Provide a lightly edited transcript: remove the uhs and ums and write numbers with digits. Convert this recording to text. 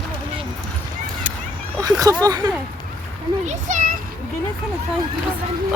Kafam. Denesene sen.